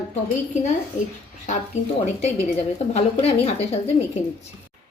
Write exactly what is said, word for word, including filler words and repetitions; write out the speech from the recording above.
তবেই কিনা এই স্বাদ কিন্তু অনেকটাই বেড়ে যাবে। তো ভালো করে আমি হাতের সাহায্যে মেখে নিচ্ছি।